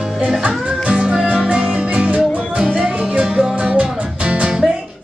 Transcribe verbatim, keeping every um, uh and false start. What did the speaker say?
And I swear maybe one day you're gonna wanna make.